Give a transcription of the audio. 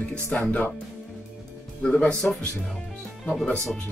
Make it stand up. They're the best Soft Machine albums. Not the best Soft Machine.